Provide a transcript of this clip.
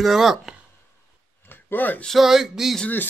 Up. Right, so these are the